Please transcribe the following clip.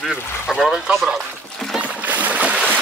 Agora vai ficar bravo.